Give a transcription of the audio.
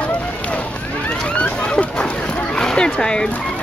They're tired.